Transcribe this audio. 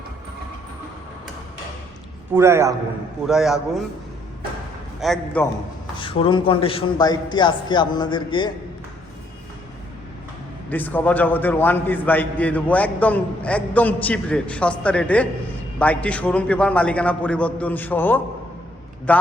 পুরাই আগুন, পুরাই আগুন, একদম শোরুম কন্ডিশন বাইকটি আজকে আপনাদেরকে ডিসকভার জগতের one piece bike দিয়ে দেবো একদম একদম চিপ রেট, সস্তা রেটে। বাইকটি শোরুম পেপার, মালিকানা পরিবর্তন সহ। দাম।